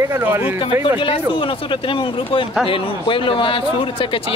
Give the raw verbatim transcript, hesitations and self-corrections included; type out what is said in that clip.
O busca mejor, yo la subo. Nosotros tenemos un grupo en, en un pueblo más al sur, cerca de Chillán.